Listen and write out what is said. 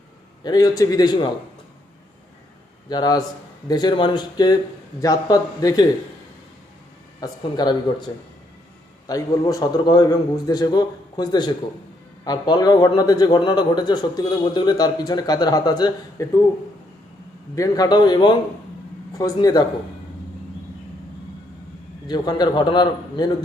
এরাই হচ্ছে বিদেশি মাল, যারা আজ দেশের মানুষকে জাতপাত দেখে আজ খুন খারাপি করছে। তাই বলবো সতর্ক হও এবং বুঝতে শেখো, খুঁজতে শেখো। আর পহেলগাঁও ঘটনাতে যে ঘটনাটা ঘটেছে, সত্যি কথা বলতে গেলে তার পিছনে কাদের হাত আছে একটু ব্রেন খাটাও এবং খোঁজ নিয়ে দেখো যে ওখানকার ঘটনার মেন।